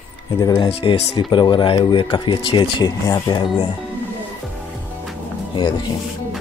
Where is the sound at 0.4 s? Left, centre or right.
Left.